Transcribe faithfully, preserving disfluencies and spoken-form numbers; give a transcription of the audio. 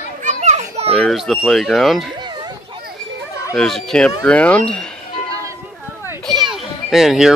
There's the playground. There's a campground. And here